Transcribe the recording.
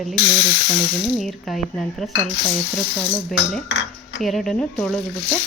ನೀರು ಇಟ್ಕೊಂಡಿದ್ದೀನಿ. ನೀರು ಕಾಯ್ದ ನಂತರ ಸ್ವಲ್ಪ ಹೆಸರು ಕಾಳು, ಬೇಳೆ ಎರಡನ್ನು ತೊಳೆದ್ಬಿಟ್ಟು.